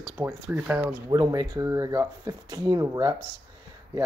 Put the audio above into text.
6.3 pounds Widowmaker. I got 15 reps. Yeah,